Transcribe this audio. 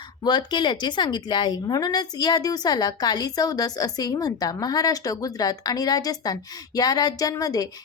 वध केल्याचे सांगितले आहे. म्हणूनच या दिवसाला काली चौदस असेही म्हणतात. महाराष्ट्र, गुजरात आणि राजस्थान या राज्यांमध्ये.